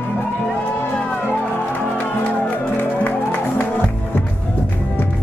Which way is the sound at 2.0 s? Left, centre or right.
Left.